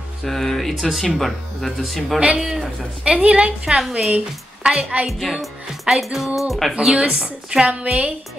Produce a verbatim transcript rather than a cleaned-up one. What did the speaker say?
The, it's a symbol. That's the symbol And of Alsace. And he liked tramway. I I do Yeah. I do I forgot use that part. Tramway.